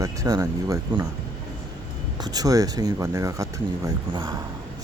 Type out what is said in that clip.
태어난 이유가 있구나. 부처의 생일과 내가 같은 이유가 있구나.